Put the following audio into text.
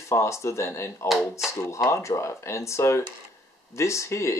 Faster than an old school hard drive. And so this here